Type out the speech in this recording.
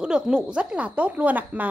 Được nụ rất là tốt luôn ạ. Mà.